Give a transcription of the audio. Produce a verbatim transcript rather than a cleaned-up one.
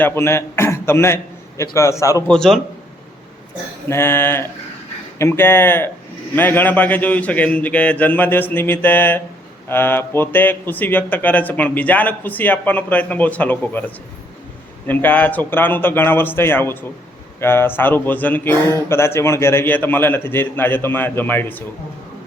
આપણને તમને એક સારું ભોજન ને કેમ કે મેં ઘણા ભાગે જોયું છે કે એમ કે જન્મદિવસ નિમિત્તે અ, પોતે ખુશી વ્યક્ત કરે છે, પણ બીજાને ખુશી આપવાનો પ્રયત્ન બહુ ઓછા લોકો કરે છે. જેમ કે આ છોકરાનું તો ઘણા વર્ષથી અહીં આવું છું, અ, સારું ભોજન કેવું કદાચ એ પણ ઘરે ગયા તો મળે નથી, જે રીતના આજે તમે જમાડ્યું છે એવું.